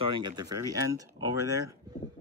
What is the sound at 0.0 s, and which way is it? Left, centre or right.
A man's voice, centre.